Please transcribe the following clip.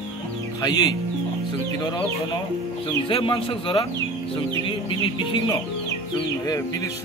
Phaiwi chwng tini oro bono chwng je mansak jora chwng tini bini bihikno chwng bini.